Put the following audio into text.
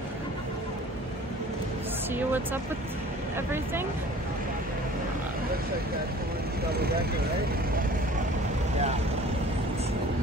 See what's up with everything. Looks like that orange double decker, right? Yeah.